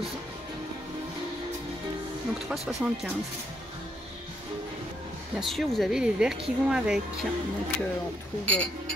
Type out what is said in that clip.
Donc 3,75. Bien sûr, vous avez les verres qui vont avec. Donc on retrouve.